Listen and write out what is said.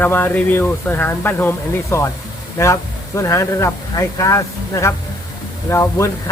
เรามารีวิวสวนอาหารบ้านโฮมแอนด์รีสอร์ทนะครับสวนอาหารระดับ high class นะครับ เรา world.